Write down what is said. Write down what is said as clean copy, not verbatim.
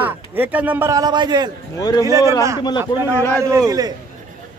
एकच नंबर आला पाहिजे. मोरे मोर, अंगठी म्हणलं कोणी राहतो. दिले.